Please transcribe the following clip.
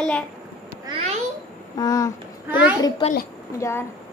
है। हाँ, ये ट्रिपल है। जा।